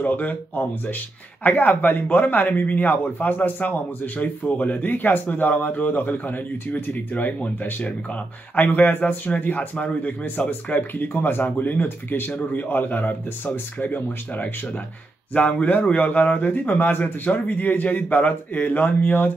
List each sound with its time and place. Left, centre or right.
0.0 s a man's voice: left